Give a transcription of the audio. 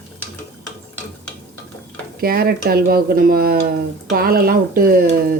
Carrot அல்வாவுக்கு நம்ம பாலெல்லாம் விட்டு.